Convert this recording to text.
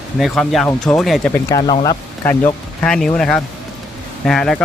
ในความยาวของโช้คเนี่ยจะเป็นการรองรับการยก 5 นิ้วนะครับ นะฮะแล้วก็